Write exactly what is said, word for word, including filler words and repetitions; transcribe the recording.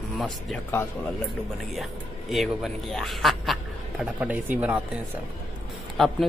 मस्त झकास वाला लड्डू बन गया, एगो बन गया। फटाफट ऐसे ही बनाते हैं सब। अपने।